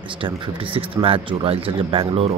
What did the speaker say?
इस time 56th match जो royal challenger Bangalore.